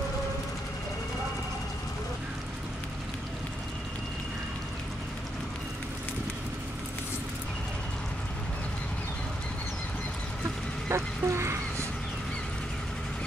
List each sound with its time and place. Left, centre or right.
10.9 s goose: right